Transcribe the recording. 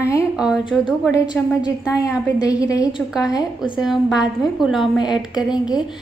है। और जो 2 बड़े चम्मच जितना यहाँ पे दही रह चुका है उसे हम बाद में पुलाव में ऐड करेंगे।